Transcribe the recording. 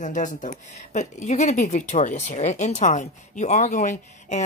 than doesn't, though. But you're going to be victorious here in time. You are going.